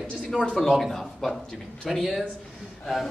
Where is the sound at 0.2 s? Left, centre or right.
Centre.